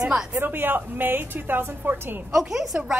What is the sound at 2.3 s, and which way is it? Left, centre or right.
Speech, centre.